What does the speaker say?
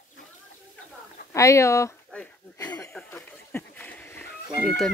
Ayo. Dito.